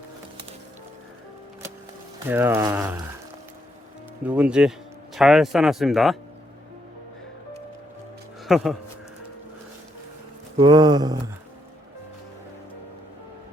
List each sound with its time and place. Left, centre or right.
2.2 s speech: centre
4.2 s speech: centre
8.4 s speech: centre
10.6 s speech: centre